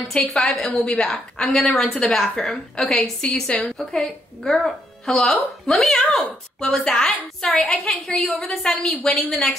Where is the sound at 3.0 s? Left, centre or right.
Centre.